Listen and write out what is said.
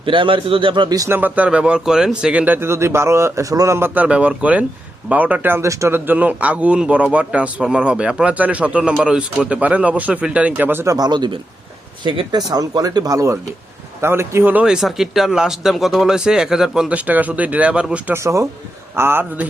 প্রাইমারিতে যদি আপনারা 20 নাম্বার তার ব্যবহার করেন, সেকেন্ডারিতে যদি 12-16 নাম্বার তার ব্যবহার করেন, 12টা ট্রানজিস্টরের জন্য আগুন বরাবর ট্রান্সফরমার হবে। আপনারা চাইলে 17 নাম্বারও ইউজ করতে পারেন, অবশ্যই ফিল্টারিং ক্যাপাসিটি ভালো দিবেন, সেক্ষেত্রে সাউন্ড কোয়ালিটি ভালো আসবে। তাহলে কি হলো, এই সার্কিটটার লাস্ট দাম কত বলা হয়েছে? 1050 টাকা শুধু ড্রাইভার বুস্টার সহ। আর যদি